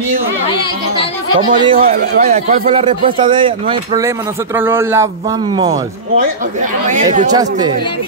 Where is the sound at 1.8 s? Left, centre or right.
Right; by 5.9 s centre.